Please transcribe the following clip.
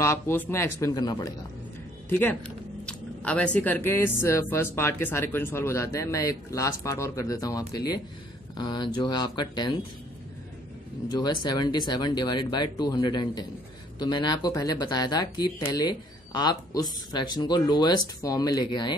आपको उसमें एक्सप्लेन करना पड़ेगा, ठीक है। अब ऐसे करके इस फर्स्ट पार्ट के सारे क्वेश्चन सॉल्व हो जाते हैं। मैं एक लास्ट पार्ट और कर देता हूँ आपके लिए, जो है आपका 10th, जो है 77 डिवाइडेड बाय 210। तो मैंने आपको पहले बताया था कि पहले आप उस फ्रैक्शन को लोएस्ट फॉर्म में लेके आए।